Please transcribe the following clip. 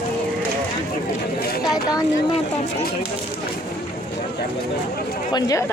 แต่ตอนนี้แม่แต่ คนเยอะ